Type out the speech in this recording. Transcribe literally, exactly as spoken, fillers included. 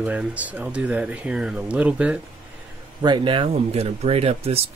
Ends. I'll do that here in a little bit. Right now I'm gonna braid up this